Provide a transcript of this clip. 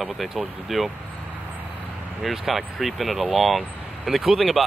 What they told you to do. And you're just kind of creeping it along. And the cool thing about